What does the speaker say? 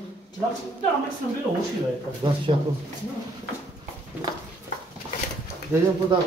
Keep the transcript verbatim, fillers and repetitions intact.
La, da, mai sunt în birou, și la etaj. Da, și acolo. De exemplu, dacă